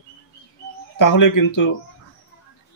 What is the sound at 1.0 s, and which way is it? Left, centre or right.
Speech, left.